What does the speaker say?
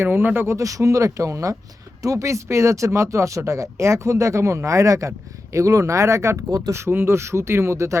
ওড়নাটা কত সুন্দর একটা ওড়না, টু পিস পেয়ে যাচ্ছেন মাত্র 800 টাকা। এখন দেখাবো নায়রা কাট। এগুলো নায়রা কাট কত সুন্দর সুতির মধ্যে থাকে।